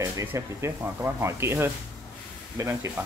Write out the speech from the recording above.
Để xem trực tiếp hoặc các bác hỏi kỹ hơn. Bên em chỉ bán.